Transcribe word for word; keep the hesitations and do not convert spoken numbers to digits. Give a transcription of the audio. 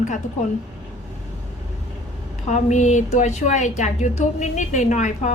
ค่ะทุกคน พอมีตัวช่วยจาก YouTube นิด ๆ หน่อย ๆ พอ